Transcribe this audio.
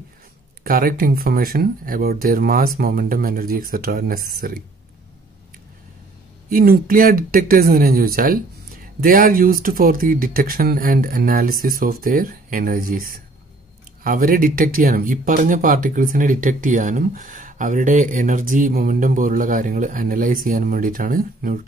Correct information about their mass, momentum, energy, etcetera are necessary. ഈ nuclear detectors എന്തിനാന്ന് ചോദിച്ചാൽ, they are used for the detection and analysis of their energies. അവരെ detect ചെയ്യാനും, ഈ പറഞ്ഞ പാർട്ടിക്കിൾസിനെ detect ചെയ്യാനും അവരുടെ എനർജി, മൊമെന്റം പോലുള്ള കാര്യങ്ങൾ അനലൈസ് ചെയ്യാനും വേണ്ടിയിട്ടാണ്.